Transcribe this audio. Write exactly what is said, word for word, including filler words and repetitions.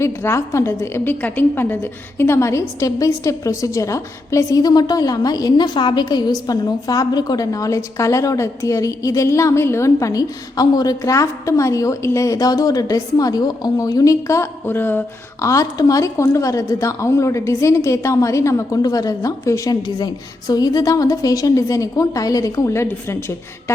Draft பண்ணுறது, எப்படி cutting பண்ணுறது, இந்த மாதிரி step by step ப்ரொசீஜராக. Plus இது மட்டும் இல்லாமல் என்ன ஃபேப்ரிக்கை யூஸ் பண்ணணும், ஃபேப்ரிக்கோட நாலேஜ், கலரோட தியரி, இது எல்லாமே லேர்ன் பண்ணி அவங்க ஒரு கிராஃப்ட் மாதிரியோ இல்லை ஏதாவது ஒரு ட்ரெஸ் மாதிரியோ அவங்க யூனிக்காக ஒரு ஆர்ட் மாதிரி கொண்டு வர்றது தான். அவங்களோட டிசைனுக்கு ஏற்ற மாதிரி நம்ம கொண்டு வர்றது தான் fashion design. So இதுதான் வந்து ஃபேஷன் டிசைனுக்கும் டைலரிங்க்கும் உள்ள டிஃப்ரென்ஷியேட்.